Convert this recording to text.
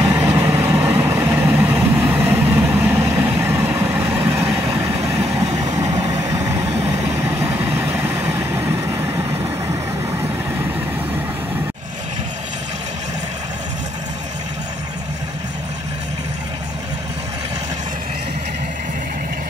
(no speech)